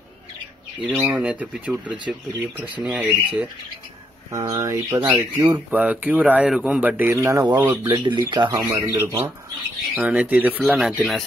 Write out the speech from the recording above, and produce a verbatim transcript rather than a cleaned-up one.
இதுவும் நேற்று பிச்சு விட்டுருச்சு, பெரிய பிரச்சனையாயிடுச்சு. இப்போ தான் அது க்யூர் க்யூர் ஆயிருக்கும். பட் இருந்தாலும் over blood league ஆகாமல் இருந்திருக்கும். நேற்று இது ஃபுல்லாக நேற்று நான்.